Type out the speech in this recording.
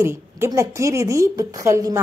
الجبنة الكيري دي بتخلي.